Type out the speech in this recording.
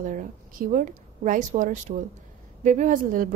Cholera. Keyword, rice water stool. Vibrio has a little.